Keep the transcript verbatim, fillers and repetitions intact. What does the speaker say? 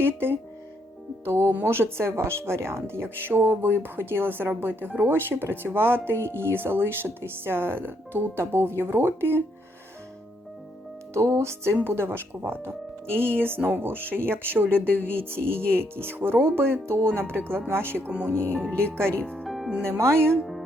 То може, це ваш варіант. Якщо ви б хотіли заробити гроші, працювати і залишитися тут або в Європі, то з цим буде важкувато. І знову ж, якщо люди в віці і є якісь хвороби, то, наприклад, в нашій комуні лікарів немає.